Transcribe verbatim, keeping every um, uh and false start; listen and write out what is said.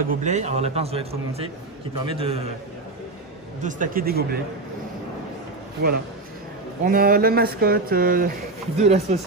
Gobelet, alors la pince doit être remontée, qui permet de, de stacker des gobelets. Voilà. On a la mascotte euh, de l'association.